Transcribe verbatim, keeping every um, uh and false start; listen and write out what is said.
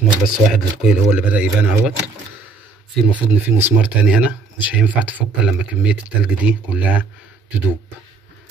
بس واحد لل coil هو اللي بدأ يبان اهوت. في المفروض ان في مسمار تاني هنا، مش هينفع تفك لما كمية التلج دي كلها تدوب.